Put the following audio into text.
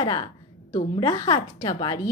তোমরা হাতটা বাড়িয়ে।